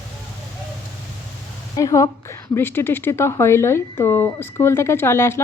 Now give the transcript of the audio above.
যাই হোক, বৃষ্টি টিষ্টি তো হইলই, তো স্কুল থেকে চলে আসলাম।